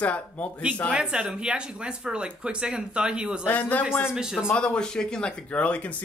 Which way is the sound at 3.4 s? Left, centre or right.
Left.